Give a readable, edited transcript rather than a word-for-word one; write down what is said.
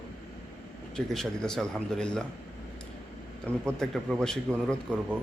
চিকিৎসা দিতেছে আলহামদুলিল্লাহ। তো আমি প্রত্যেকটা প্রবাসীকে অনুরোধ করব।